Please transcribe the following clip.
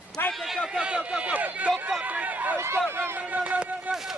Go, go, go, go, go, go! Don't stop, Don't stop! Run, run, run, run, run, run!